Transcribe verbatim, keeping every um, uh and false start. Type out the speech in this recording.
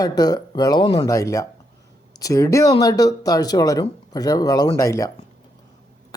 ആയിട്ട് വിളവൊന്നും ഉണ്ടായില്ല. ചെടി നന്നായിട്ട് തഴച്ച് വളരും, പക്ഷേ വിളവുണ്ടായില്ല.